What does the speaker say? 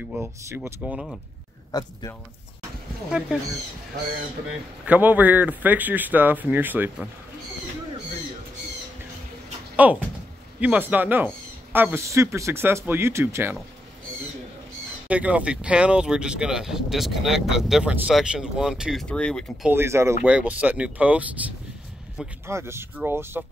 We'll see what's going on. That's Dylan. Hi, Hi, Anthony. Come over here to fix your stuff and you're sleeping. Oh, you must not know. I have a super successful YouTube channel. Taking off these panels, we're just gonna disconnect the different sections, 1, 2, 3. We can pull these out of the way. We'll set new posts. We could probably just screw all this stuff.